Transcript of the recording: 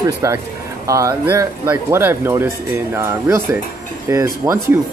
Respect, there, like what I've noticed in real estate is once you've